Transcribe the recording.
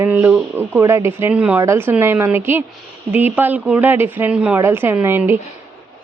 కూడా different models ఉన్నాయి మనకి. దీపాలు కూడా డిఫరెంట్ మోడల్స్ ఉన్నాయండి.